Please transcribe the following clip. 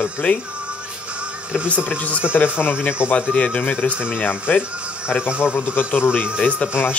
Play. Trebuie să precizez că telefonul vine cu o baterie de 1300 mAh, care conform producătorului rezistă până la